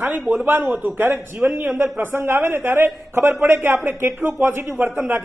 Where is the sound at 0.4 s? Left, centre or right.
Right.